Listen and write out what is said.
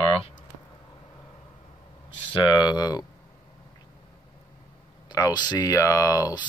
So I will see y'all.